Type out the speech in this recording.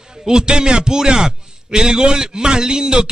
Usted me apura, el gol más lindo.